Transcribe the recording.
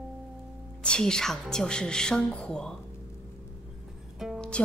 气场就是生活。就。